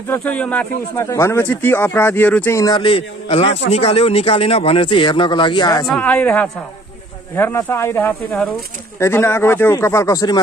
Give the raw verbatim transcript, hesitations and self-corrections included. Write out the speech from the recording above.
यो माथि उसमा चाहिँ भनेपछि ती अपराधीहरू चाहिँ यिनीहरूले लास निकाल्यो निकालेन भनेर चाहिँ हेर्नको लागि आएछन्। आइरहेछ, हेर्न त आइरहेछ यिनीहरू। यदि नआएको भए त्यो कपाल कसरी?